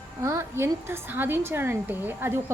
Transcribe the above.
ఎంత సాధించాడంటే అది ఒక.